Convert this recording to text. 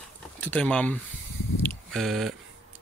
Tutaj mam.